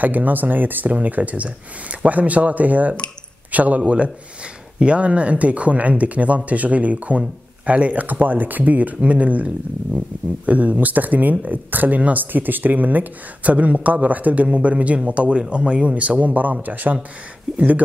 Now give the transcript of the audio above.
حق الناس انها هي تشتري منك الأجهزة. واحدة من الشغلات هي الشغلة الأولى، يا ان انت يكون عندك نظام تشغيلي يكون عليه إقبال كبير من المستخدمين، تخلي الناس تيجي تشتري منك، فبالمقابل راح تلقى المبرمجين المطورين هم يجون يسوون برامج عشان لقوا.